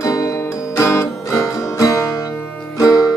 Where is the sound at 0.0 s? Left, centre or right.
Left.